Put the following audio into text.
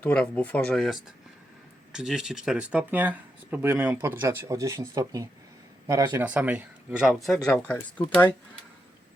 Temperatura w buforze jest 34 stopnie. Spróbujemy ją podgrzać o 10 stopni na razie na samej grzałce. Grzałka jest tutaj.